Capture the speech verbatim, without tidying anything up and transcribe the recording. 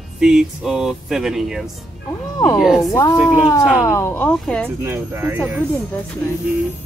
Six or seven years. Oh, wow. Yes, it takes a long time. Okay. It is now die, yes. It's a good investment. Mhm.